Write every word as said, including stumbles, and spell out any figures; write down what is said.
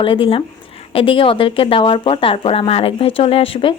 বলে দিলাম। এদিকে ওদেরকে দেওয়ার পর তারপর আমার আরেক ভাই চলে আসবে।